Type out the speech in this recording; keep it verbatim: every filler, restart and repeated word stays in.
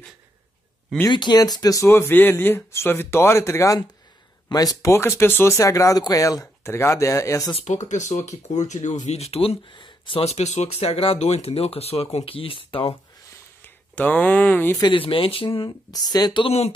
mil e quinhentas pessoas vê ali sua vitória, tá ligado? Mas poucas pessoas se agradam com ela, tá ligado? É, essas poucas pessoas que curtem ali o vídeo e tudo, são as pessoas que se agradou, entendeu? Com a sua conquista e tal. Então, infelizmente, se, todo mundo